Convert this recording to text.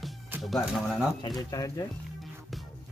Suga naman na, no? Charger, charger.